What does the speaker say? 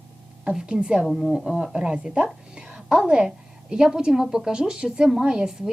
В кінцевому разі, так? Але я потім вам покажу, що це має свої.